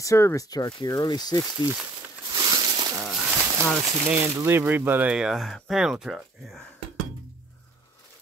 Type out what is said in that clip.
Service truck here, early 60s. Not a sedan delivery, but a panel truck. Yeah.